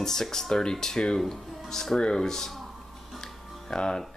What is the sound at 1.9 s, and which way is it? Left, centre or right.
Speech, left.